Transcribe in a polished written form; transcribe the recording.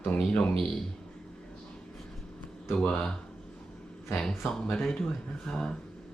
ตรงนี้เรามี ตัว แสงส่องมาได้ด้วยนะครับ